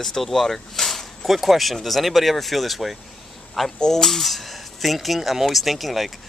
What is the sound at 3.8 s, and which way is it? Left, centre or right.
Speech, centre.